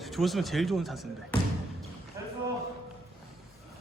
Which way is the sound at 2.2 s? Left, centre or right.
Centre.